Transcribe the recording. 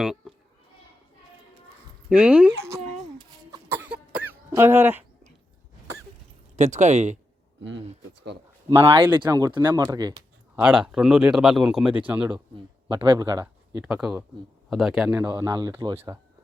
అరే తెచ్చుకో అవి. తెచ్చుకోవాలి. మనం ఆయిల్ తెచ్చినాం గుర్తుందే మోటార్కి? ఆడ 2 లీటర్ బాటిల్ కొనుక్కోమని తెచ్చినాం చూడు, బట్ట పైపులు కాడ ఇటు పక్కకు. అదా క్యాన్ నేను 4 లీటర్లు పోసిరా.